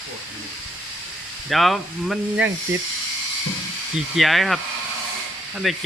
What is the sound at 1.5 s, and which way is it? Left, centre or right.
A man's voice, centre.